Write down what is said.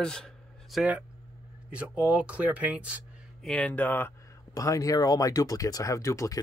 See it? These are all clear paints, and behind here are all my duplicates. I have duplicates.